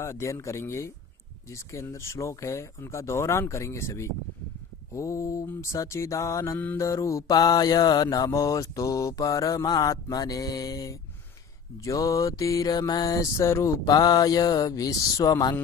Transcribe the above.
अध्ययन करेंगे, जिसके अंदर श्लोक है उनका दोहरान करेंगे सभी। ओम सच्चिदानंद रूपाय नमोस्तु परमात्मने, ज्योतिर्मय स्वरूपाय विश्वमंगल।